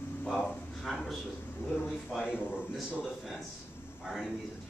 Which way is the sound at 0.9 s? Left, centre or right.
Centre.